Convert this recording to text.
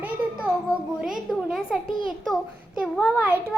धुतो व गुरे धुण्यासाठी येतो तेव्हा वाईट.